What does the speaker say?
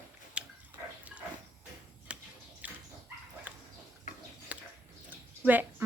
แวะ